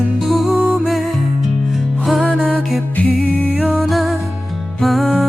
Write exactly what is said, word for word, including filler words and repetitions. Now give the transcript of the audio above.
꿈에 환하게 피어난.